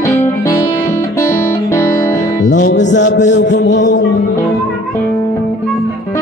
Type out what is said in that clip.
Long as I've been from home.